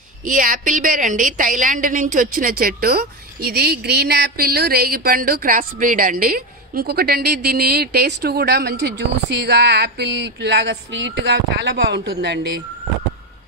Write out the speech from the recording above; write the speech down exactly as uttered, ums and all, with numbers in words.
ఈ Apple bear అండి, Thailand నుంచి వచ్చిన చెట్టు. ఇది గ్రీన్ యాపిల్ రేగిపండు క్రాస్ బ్రీడ్ అండి. ఇంకొకటండి, దీని టేస్ట్ కూడా మంచి జ్యూసీగా యాపిల్ లాగా స్వీట్గా చాలా బాగుంటుందండి.